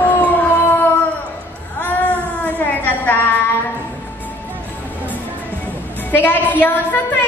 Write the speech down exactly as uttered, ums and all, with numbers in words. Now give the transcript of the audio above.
아, 잘 잤다. 제가 귀여운 서프라이즈.